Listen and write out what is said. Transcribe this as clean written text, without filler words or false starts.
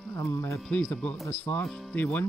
I'm pleased I've got this far, day one.